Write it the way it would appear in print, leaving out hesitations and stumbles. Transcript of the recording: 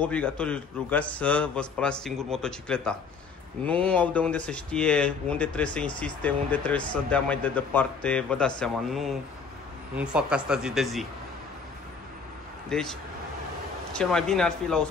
Obligatoriu rugați să vă spălați singur motocicleta. Nu au de unde să știe unde trebuie să insiste, unde trebuie să dea mai de departe, vă dați seama, nu fac asta zi de zi. Deci, cel mai bine ar fi la o